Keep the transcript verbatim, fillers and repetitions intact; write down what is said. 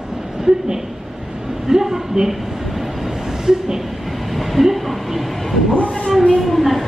布施、鶴橋です。布施、鶴橋、大阪上本町。